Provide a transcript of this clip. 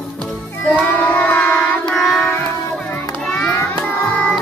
Selamat.